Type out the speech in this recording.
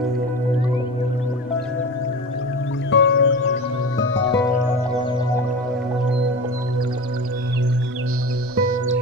(no speech)